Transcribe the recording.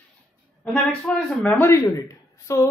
And the next one is a memory unit. So